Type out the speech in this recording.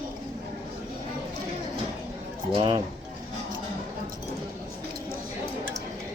Wow.